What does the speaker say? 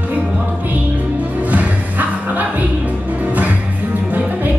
We want a bean, have another bean. Things we make.